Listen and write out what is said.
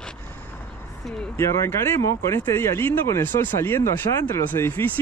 Sí. Y arrancaremos con este día lindo, con el sol saliendo allá entre los edificios.